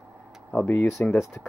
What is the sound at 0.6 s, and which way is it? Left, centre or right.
Speech, left.